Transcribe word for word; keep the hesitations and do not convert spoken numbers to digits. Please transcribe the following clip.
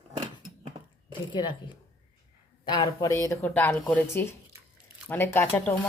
ঢেকে রাখি। তারপরে এই দেখো ডাল করেছি, মানে কাঁচা টমেটো।